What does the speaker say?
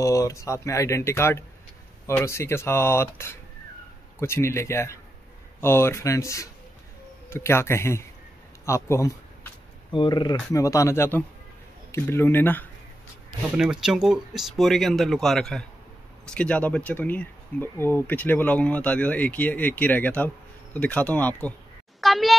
और साथ में आइडेंटिटी कार्ड, और उसी के साथ कुछ नहीं लेके आया। और फ्रेंड्स तो क्या कहें आपको हम, और मैं बताना चाहता हूँ कि बिल्लू ने ना अपने बच्चों को इस बोरे के अंदर लुका रखा है। उसके ज़्यादा बच्चे तो नहीं है, वो पिछले ब्लॉग में बता दिया था, एक ही रह गया था। अब तो दिखाता हूँ आपको।